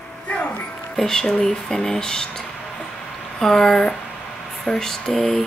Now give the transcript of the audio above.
Officially finished our first day.